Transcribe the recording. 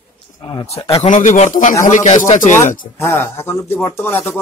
আচ্ছা, এখন অবধি বর্তমান খালি ক্যাশটা চেয়ে যাচ্ছে। হ্যাঁ, এখন অবধি বর্তমান এত।